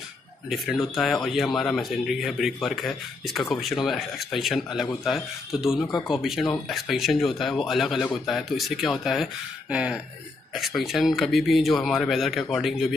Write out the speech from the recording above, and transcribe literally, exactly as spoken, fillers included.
Different होता है और ये हमारा मैसनरी है, ब्रिक वर्क है, इसका coefficient of expansion अलग होता है। तो दोनों का coefficient of expansion जो होता है वो अलग अलग होता है। तो इससे क्या होता है, एक्सपेंशन कभी भी जो हमारे वेदर के अकॉर्डिंग जो भी।